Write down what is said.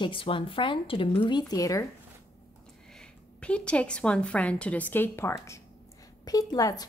Takes one friend to the movie theater. Pete takes one friend to the skate park. Pete lets